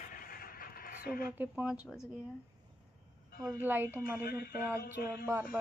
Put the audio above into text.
सुबह के 5 बज गए हैं और लाइट हमारे घर पे आज जो है बार बार।